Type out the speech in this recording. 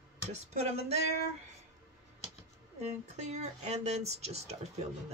Just put them in there and clear, and then just start filling.